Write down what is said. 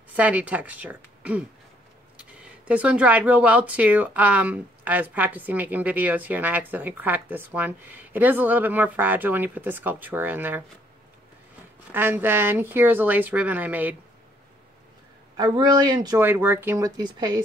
Sandy texture. This one dried real well too. I was practicing making videos here and I accidentally cracked this one. It is a little bit more fragile when you put the Sculptura in there. And then here's a lace ribbon I made. I really enjoyed working with these pastes.